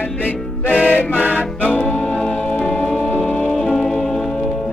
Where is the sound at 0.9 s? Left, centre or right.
Left.